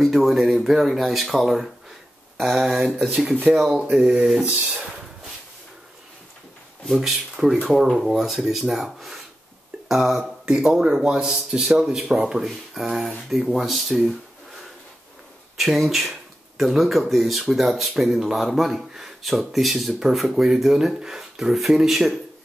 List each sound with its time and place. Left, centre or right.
0.0 s speech: centre
3.9 s speech: centre
4.4 s speech: right
4.6 s speech: centre
6.9 s speech: centre
15.5 s speech: centre